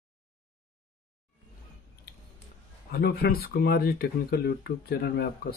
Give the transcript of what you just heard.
Hello friends, Kumar ji technical YouTube channel में आपका।